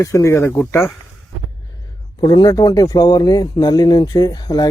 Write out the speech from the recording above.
ఉంది కదా గుట్ట. ఇప్పుడు ఉన్నటువంటి ఫ్లవర్ని నల్లి నుంచి అలాగే.